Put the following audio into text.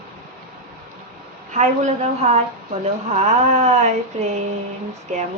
High বলে দাও, high বলো, হাই ফ্রেন্ডস, কেমন?